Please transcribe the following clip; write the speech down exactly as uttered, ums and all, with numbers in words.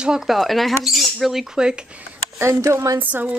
Talk about, and I have to do it really quick, and don't mind Snuggle.